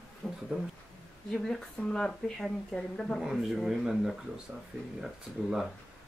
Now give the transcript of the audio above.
نخدم. جيب لي قسم الله ربي حنين كريم دابا. نجيب لي ما ناكلو صافي، يكتب الله.